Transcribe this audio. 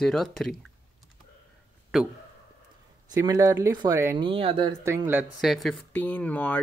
0, 3, 2. Similarly for any other thing, let's say 15 mod